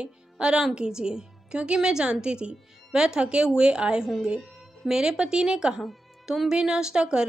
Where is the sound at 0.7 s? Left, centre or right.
Centre.